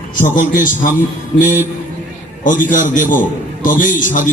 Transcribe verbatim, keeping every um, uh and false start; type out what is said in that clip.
সকলকে সামনে অধিকার দেব, তবেই স্বাধীন।